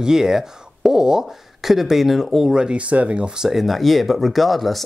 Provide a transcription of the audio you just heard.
Year, or could have been an already serving officer in that year. But regardless,